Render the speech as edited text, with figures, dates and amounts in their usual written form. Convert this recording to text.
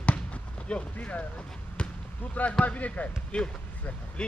Eu. Bine, tu tragi mai bine ca el. Eu.